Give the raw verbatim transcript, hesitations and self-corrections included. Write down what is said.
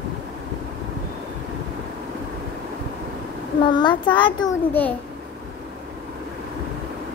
मम्मा ڇا ढूंढे?